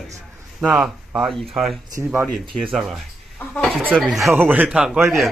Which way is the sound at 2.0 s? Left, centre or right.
Right.